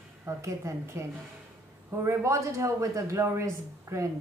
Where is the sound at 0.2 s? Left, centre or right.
Right.